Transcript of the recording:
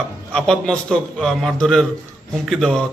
আপাদমস্তক মারধরের হুমকি দেওয়া।